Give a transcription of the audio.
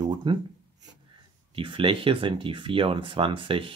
Newton. Die Fläche sind die 24.